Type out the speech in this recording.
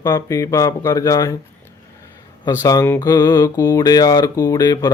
पापी पाप कर जाहि। असंख। कूड़ियार कूड़े।